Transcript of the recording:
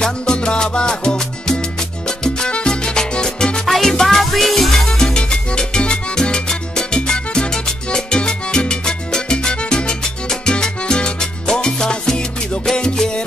Buscando trabajo. Ay, papi. Cosas y ruido que quiere.